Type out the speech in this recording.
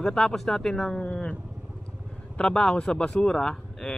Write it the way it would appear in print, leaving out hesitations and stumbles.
Pagkatapos natin ng trabaho sa basura,